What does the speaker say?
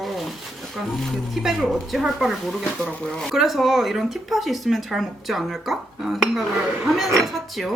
약간 그 티백을 어찌 할 바를 모르겠더라고요. 그래서 이런 티팟이 있으면 잘 먹지 않을까? 라는 생각을 하면서 샀지요.